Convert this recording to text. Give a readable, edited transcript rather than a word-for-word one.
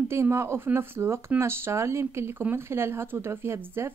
منظمة وفي نفس الوقت نشار اللي يمكن لكم من خلالها توضعوا فيها بزاف.